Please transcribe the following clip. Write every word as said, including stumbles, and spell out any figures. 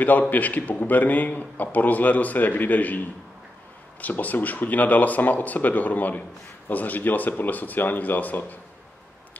Vydal pěšky po gubernii a porozhlédl se, jak lidé žijí. Třeba se už chudina dala sama od sebe dohromady a zařídila se podle sociálních zásad.